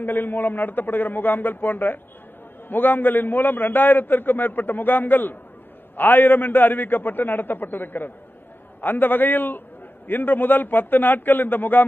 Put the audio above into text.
மூலம் நடத்தப்படுகிற முகாம்கள் போன்ற முகாம்களின் மூலம் 2000த்திற்கும் மேற்பட்ட முகாம்கள் 1000 என்று அறிவிக்கப்பட்டு நடத்தப்பட்டிருக்கிறது. அந்த வகையில் இன்று முதல் 10 நாட்கள் இந்த முகாம்.